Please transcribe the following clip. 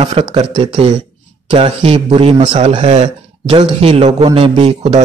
नफरत करते थे। क्या ही बुरी मिसाल है। जल्द ही लोगों ने भी खुदा।